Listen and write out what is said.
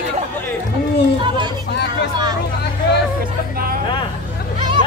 Nah.